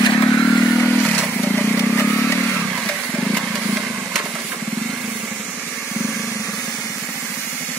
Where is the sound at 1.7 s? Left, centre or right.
Left.